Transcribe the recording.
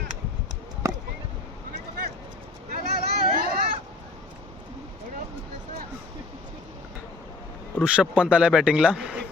ऋषभ पंत आल्या बॅटिंगला.